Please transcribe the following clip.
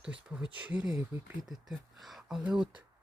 Хтось повечеряє, і ви підете. Але от.